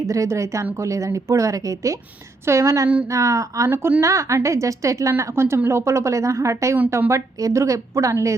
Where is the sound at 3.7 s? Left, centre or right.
Right.